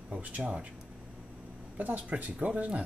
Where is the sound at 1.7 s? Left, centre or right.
Right.